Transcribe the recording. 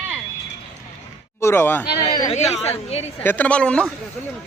50 ரூபாவா? எத்தனை பால் ஒன்றும்?